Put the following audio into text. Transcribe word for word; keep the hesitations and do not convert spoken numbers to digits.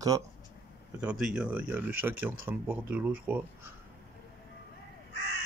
Regardez, il y a, il y a le chat qui est en train de boire de l'eau, je crois.